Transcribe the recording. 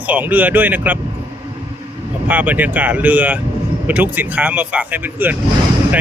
ของเรือด้วยนะครับ เอาภาพบรรยากาศเรือบรรทุกสินค้ามาฝากให้เพื่อนๆได้